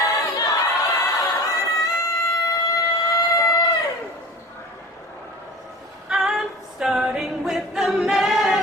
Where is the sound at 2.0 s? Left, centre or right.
Left.